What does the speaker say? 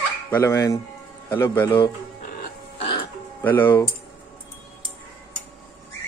Bello man, hello Bello, Bello.